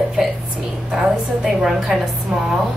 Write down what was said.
It fits me. I always said they run kind of small.